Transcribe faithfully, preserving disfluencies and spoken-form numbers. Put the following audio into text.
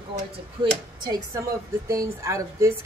I'm going to put take some of the things out of this.